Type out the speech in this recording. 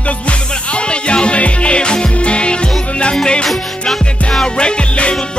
Willing, but all of y'all ain't able. Bad hoes are not stable, knocking down record labels.